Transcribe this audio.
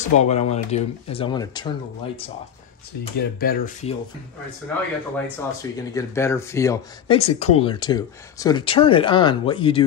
First of all, what I want to do is I want to turn the lights off so you get a better feel. All right, so now you got the lights off, so you're going to get a better feel. Makes it cooler too. So to turn it on, what you do